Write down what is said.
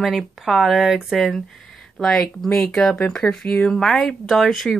Many products and like makeup and perfume. My Dollar Tree.